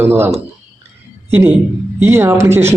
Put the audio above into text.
ാവുന്നതാണ്. ഇനി ഈ ആപ്ലിക്കേഷൻ.